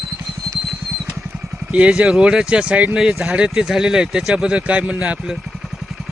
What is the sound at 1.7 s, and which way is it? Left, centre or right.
Speech, centre.